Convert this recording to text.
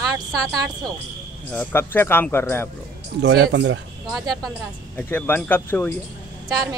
800-700-800। कब से काम कर रहे हैं आप लोग? 2015। 2015 से। अच्छा, बंद कब से हुई है? 4 महीने।